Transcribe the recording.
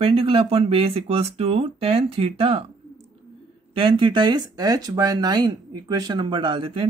Perpendicular upon base equals to tan theta. Tan theta is h by 9, equation number डाल देते हैं।